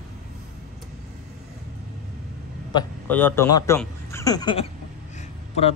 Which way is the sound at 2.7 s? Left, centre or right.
Centre.